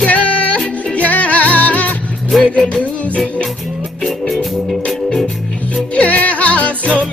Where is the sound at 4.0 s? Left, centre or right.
Centre.